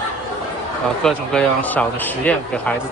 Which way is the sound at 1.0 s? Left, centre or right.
Centre.